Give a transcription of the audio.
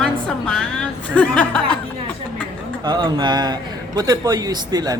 Once a month. Lagi nga siya meron. Oo nga. Buti po you still.